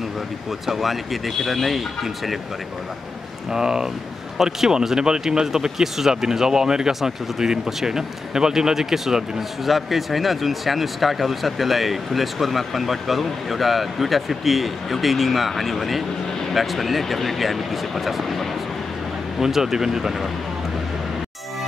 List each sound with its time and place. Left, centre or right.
0.7 s speech: centre
3.5 s speech: centre
19.4 s speech: centre